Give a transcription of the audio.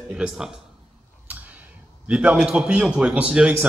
est restreinte. L'hypermétropie, on pourrait considérer que c'est